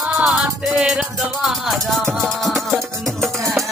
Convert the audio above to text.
तेरा दवारा।